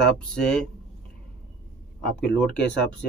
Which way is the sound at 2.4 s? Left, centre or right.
Centre.